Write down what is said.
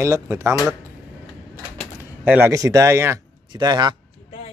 Lít, 18 lít. Đây là cái xì tê nha. Xì tê hả?